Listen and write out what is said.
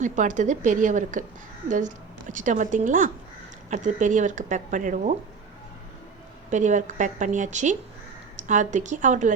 இப்போ அடுத்தது பெரியவருக்கு இந்த வச்சுட்டோம் பார்த்தீங்களா? அடுத்தது பெரியவருக்கு பேக் பண்ணிவிடுவோம். பெரியவருக்கு பேக் பண்ணியாச்சு. அதை தூக்கி அவரோட.